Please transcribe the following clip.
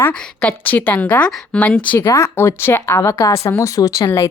ఖచ్చితంగా మంచిగా వచ్చే అవకాశము సూచనలు.